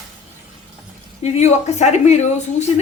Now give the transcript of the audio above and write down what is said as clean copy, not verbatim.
ఇది ఒక్కసారి మీరు చూసి.